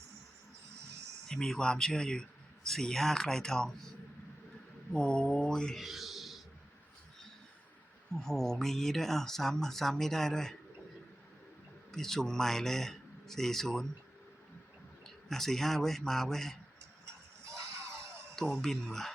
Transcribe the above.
ยังมีความเชื่ออยู่ 45ไกรทอง โอ้ย โอ้โห มีงี้ด้วยอ้าวซ้ำไม่ได้ด้วย ไปสุ่มใหม่เลย 40อ่ะ45เว้ย มาเว้ย ตัวบินว่ะ